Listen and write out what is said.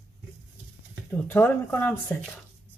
دوتا رو می‌کنم سه تا.